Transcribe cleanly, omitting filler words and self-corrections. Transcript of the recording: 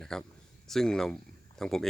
นะครับ ซึ่งเราทางผมเอง